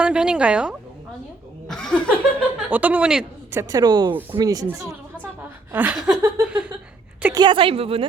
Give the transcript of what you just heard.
하는 편인가요? 아니요. 어떤 부분이 대체로 고민이신지. 전체적으로 좀 하자가. 특히 하자인 부분은?